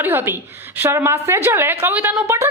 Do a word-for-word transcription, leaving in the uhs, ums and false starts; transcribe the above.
કરી હતી. શર્મા સેજલે કવિતાનું પઠન.